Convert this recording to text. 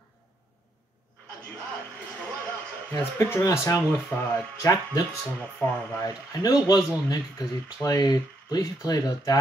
And you had. It's the right answer. Yeah, it's a picture of Sound with Jack Nicholson on the far right. I know it was Little Nicky because he played, I believe he played a